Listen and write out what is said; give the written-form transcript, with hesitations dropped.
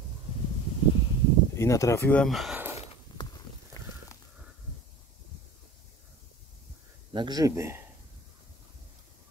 I natrafiłem na grzyby.